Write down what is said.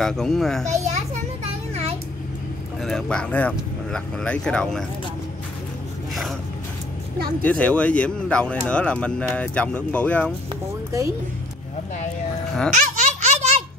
Cũng đây nè các bạn thấy không, mình lặt mình lấy cái đầu nè. Đó. Giới thiệu với Diễm đầu này nữa là mình trồng được bụi không? Bụi ký. Hả?